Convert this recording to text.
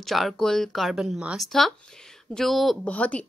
Charcoal carbon mask था जो बहुत ही।